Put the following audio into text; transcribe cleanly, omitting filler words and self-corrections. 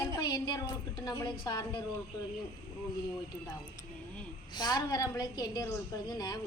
ചിലപ്പോൾ എന്റെ റോൾ കിട്ടുമ്പോഴേക്ക് സാറിന്റെ റോൾ കഴിഞ്ഞ് റൂമിന് പോയിട്ടുണ്ടാവും. സാറ് വരുമ്പോഴേക്ക് എന്റെ റോൾ കഴിഞ്ഞ് ഞാൻ.